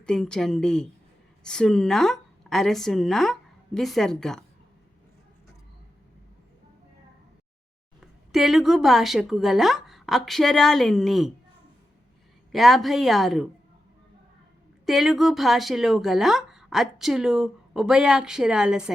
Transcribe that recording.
గుర్తించండి. 0, అరసున్నా, విసర్గ. తెలుగు భాషకు గల అక్షరాలెన్ని? 56. తెలుగు భాషలో గల అచ్చులు, ఉభయాక్షరాల.